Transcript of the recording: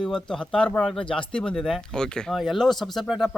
ಇವತ್ತು ಹತ್ತಾರು ಪ್ರಾಡಕ್ಟ್ ಜಾಸ್ತಿ ಬಂದಿದೆ. ಎಲ್ಲವೂ ಸಬ್ ಸಪ್ರೇಟ್.